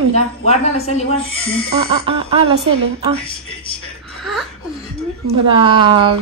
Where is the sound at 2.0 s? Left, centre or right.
Centre.